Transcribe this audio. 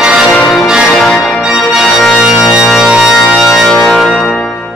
(no speech)